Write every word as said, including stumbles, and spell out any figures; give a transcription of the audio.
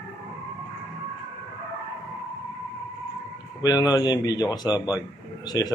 Kung pinanood niyo yung video ko sa bike,